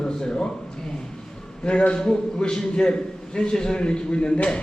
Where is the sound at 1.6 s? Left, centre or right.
Left.